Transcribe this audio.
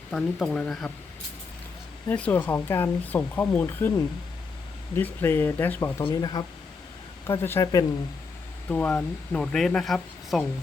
ตอนนี้ตรงแล้วนะครับ ในส่วนของการส่งข้อมูลขึ้น Display Dashboard ตรงนี้นะครับ ก็จะใช้เป็นตัว Node-RED นะครับ ส่ง